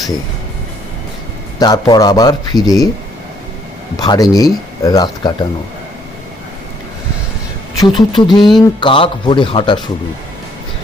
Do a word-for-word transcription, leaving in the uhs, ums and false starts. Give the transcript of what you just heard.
তারপর আবার ফিরে ভারেঙেই রাত কাটানো। চতুর্থ দিন কাক ভোরে হাঁটা শুরু।